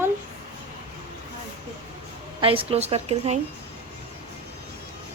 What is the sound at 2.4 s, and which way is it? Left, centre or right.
Speech, right.